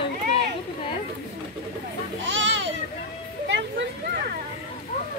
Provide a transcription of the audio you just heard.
Ei, te-am.